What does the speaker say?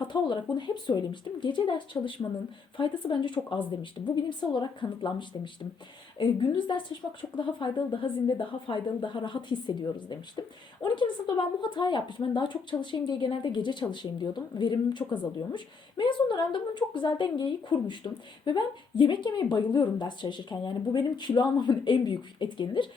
Hata olarak bunu hep söylemiştim. Gece ders çalışmanın faydası bence çok az demiştim. Bu bilimsel olarak kanıtlanmış demiştim. Gündüz ders çalışmak çok daha faydalı, daha zinde, daha faydalı, daha rahat hissediyoruz demiştim. 12. sınıfta ben bu hatayı yapmıştım. Ben daha çok çalışayım diye genelde gece çalışayım diyordum. Verimim çok azalıyormuş. Mezun dönemde bunu çok güzel dengeyi kurmuştum. Ve ben yemek yemeye bayılıyorum ders çalışırken. Yani bu benim kilo almamın en büyük etkenidir.